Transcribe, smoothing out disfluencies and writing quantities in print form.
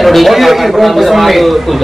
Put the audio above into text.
Oh iya, gua pesen nih.